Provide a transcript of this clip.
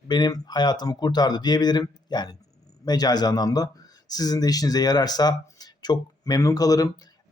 Benim hayatımı kurtardı diyebilirim. Yani mecazi anlamda. Sizin de işinize yararsa çok memnun kalırım.